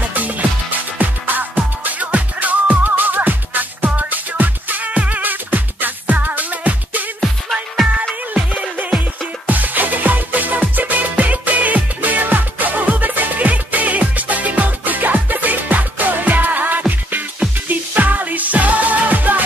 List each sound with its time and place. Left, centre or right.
0.1 s music: right
7.2 s music: centre
8.4 s music: right